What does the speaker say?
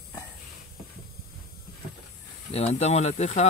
Levantamos la teja.